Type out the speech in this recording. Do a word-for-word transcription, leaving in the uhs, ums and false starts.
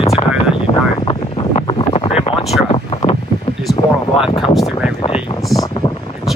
To know that you know. Their mantra is all of life comes to me with ease.